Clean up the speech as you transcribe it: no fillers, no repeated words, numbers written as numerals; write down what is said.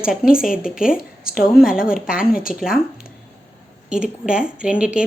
சட்னி செய்யறதுக்கு ஸ்டவ் மேலே ஒரு பேன் வச்சுக்கலாம். இது கூட 2